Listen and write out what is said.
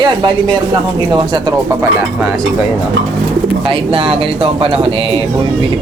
Ayan, bali meron na akong ginawa sa tropa pala, mga singko, yun, oh. Kahit na ganito ang panahon, eh, bumibili.